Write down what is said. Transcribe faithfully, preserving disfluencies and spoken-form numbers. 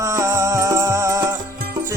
(no speech)